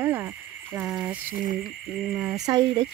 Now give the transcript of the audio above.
Là xây để.